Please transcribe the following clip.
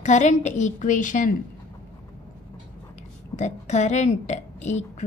Current equation. The current